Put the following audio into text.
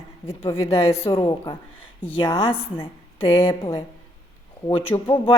Відповідає сорока. Ясне, тепле. Хочу побачити.